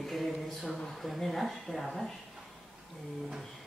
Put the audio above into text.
Görevleri, sorumlulukları neler beraber.